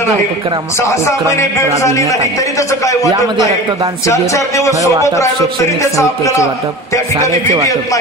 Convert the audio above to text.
नाही. 6-6 महिने भेट झाली नाही तरी त्याचं काय वाटत यामध्ये नाही. रक्तदान शिबिर, 4-4 दिवस सोबत फळ वाटप, राहिलो तरी शैक्षणिक त्याचं आपल्याला साहित्याचे वाटप, त्या ठिकाणी वीट येत साड्याचे वाटप. नाही.